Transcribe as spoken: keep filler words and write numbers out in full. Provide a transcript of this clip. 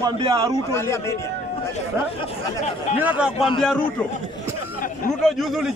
Kuambia Ruto, eh? Mimi nataka kuambia Ruto. Ruto juzi.